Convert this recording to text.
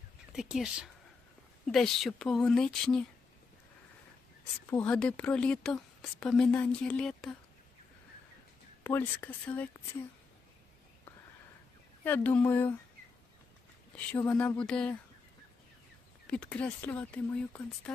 Такі ж дещо полуничні спогади про літо, вспоминання літа, польська селекція. Я думаю, що вона буде підкреслювати мою константність.